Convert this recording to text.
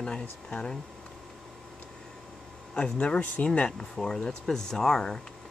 Nice pattern. I've never seen that before. That's bizarre.